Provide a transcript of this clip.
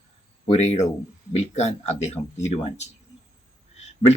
പുരയിടവും വിൽക്കാൻ അദ്ദേഹം തീരുമാനിച്ചിരിക്കുന്നു.